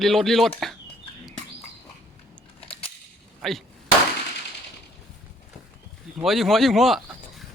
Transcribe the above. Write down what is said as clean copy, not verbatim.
Reload reload ไป ยิงหัวยิงหัวยิงหัว